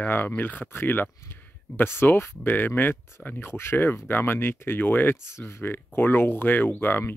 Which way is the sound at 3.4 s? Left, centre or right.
Left.